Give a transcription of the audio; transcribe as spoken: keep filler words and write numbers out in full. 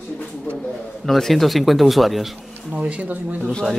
novecientos cincuenta usuarios. novecientos cincuenta usuarios.